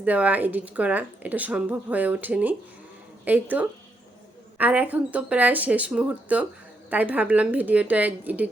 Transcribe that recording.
দেওয়া, এডিট করা এটা সম্ভব হয়ে ওঠেনি। এই তো, আর এখন তো প্রায় শেষ মুহূর্ত, তাই ভাবলাম ভিডিওটা এডিট।